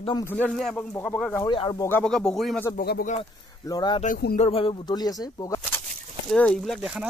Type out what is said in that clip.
একদম ধুনীয়া ধুনীয়া এবং বগা বগা গাহৰি আৰু বগা বগা বগৰীৰ মাজত বগা বগা ল'ৰা এটাই সুন্দৰভাৱে বুটলি আছে। বগা এইবিলাক দেখা নাই।